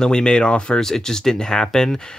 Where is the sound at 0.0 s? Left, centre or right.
Left.